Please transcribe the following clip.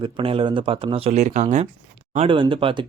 விற்பனையாளர் வந்து பார்த்தோம்னா சொல்லியிருக்காங்க. மாடு வந்து பார்த்துக்கிட்டிங்கன்னா.